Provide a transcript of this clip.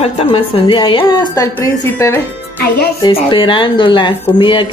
Falta más sandía. Allá está el príncipe, ve. Allá está. Esperando la comida.